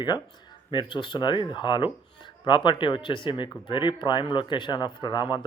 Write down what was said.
మీరు చూస్తున్నారు, ఇది హాలు. ప్రాపర్టీ వచ్చేసి మీకు very prime location of Ramanthapur.